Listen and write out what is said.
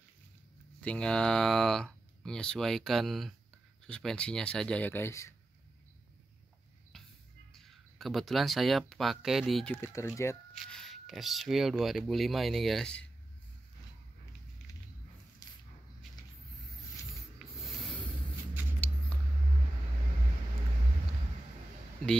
Tinggal menyesuaikan suspensinya saja ya guys. Kebetulan saya pakai di Jupiter Jet Cashwheel 2005 ini guys. Di